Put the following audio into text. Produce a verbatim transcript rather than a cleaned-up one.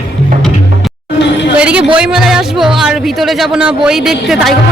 তো এদিকে বই মেলায় আসবো আর ভিতরে যাব না বই দেখতে, তাই।